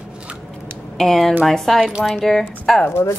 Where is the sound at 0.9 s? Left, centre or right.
Centre.